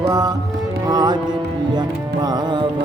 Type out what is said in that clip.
Adi Priya Baba.